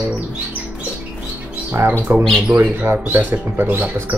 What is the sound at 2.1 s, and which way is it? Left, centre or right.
Speech, right.